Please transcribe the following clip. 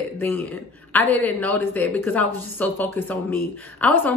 Then I didn't notice that because I was just so focused on me. I was so